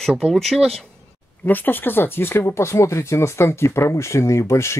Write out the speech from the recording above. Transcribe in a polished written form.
Все получилось. Ну что сказать, если вы посмотрите на станки промышленные большие,